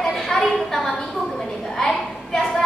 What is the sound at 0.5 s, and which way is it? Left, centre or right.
Speech, centre.